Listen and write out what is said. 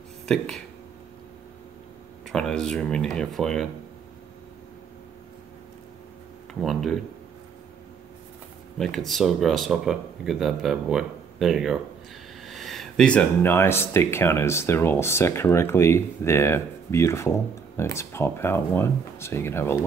Thick. Trying to zoom in here for you. Come on, dude. Make it so, Grasshopper. Look at that bad boy. There you go. These are nice thick counters. They're all set correctly. They're beautiful. Let's pop out one so you can have a look.